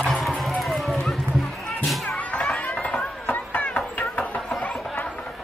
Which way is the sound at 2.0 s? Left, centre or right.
Left.